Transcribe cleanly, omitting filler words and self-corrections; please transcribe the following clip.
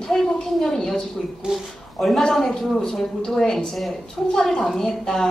탈북 행렬이 이어지고 있고 얼마 전에도 저희 보도에 이제 총살을 당했다.